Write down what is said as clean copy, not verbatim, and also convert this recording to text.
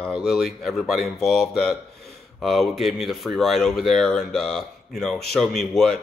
Lily, everybody involved that gave me the free ride over there and, you know, showed me what